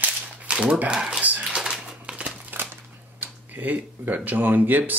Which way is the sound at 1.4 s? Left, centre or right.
Centre.